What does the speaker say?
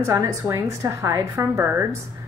On its wings to hide from birds.